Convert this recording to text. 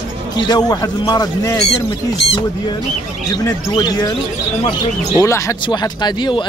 كيداوي واحد المرض نادر ما كاينش الدواء ديالو، جبنا الدواء ديالو ومرحبا. ولاحظت واحد القضية.